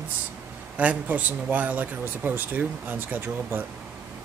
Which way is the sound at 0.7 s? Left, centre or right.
Right.